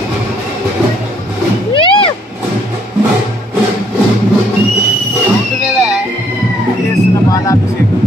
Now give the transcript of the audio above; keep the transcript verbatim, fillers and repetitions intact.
Sound మీద చేస్తున్న పాలాభిషేకం.